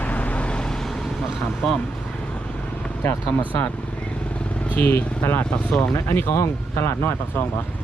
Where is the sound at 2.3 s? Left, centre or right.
Left.